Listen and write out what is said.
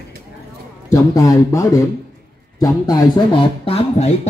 Trọng tài báo điểm. Trọng tài số 1 8,8.